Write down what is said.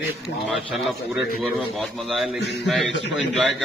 माशाल्लाह पूरे टूर में बहुत मजा आया, लेकिन मैं इसको एंजॉय।